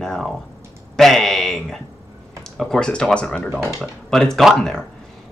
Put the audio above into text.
Now. Bang! Of course, it still hasn't rendered all of it, but it's gotten there.